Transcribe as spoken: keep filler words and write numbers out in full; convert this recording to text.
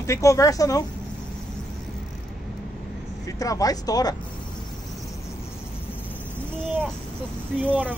Não tem conversa não. Se travar, estoura. Nossa senhora.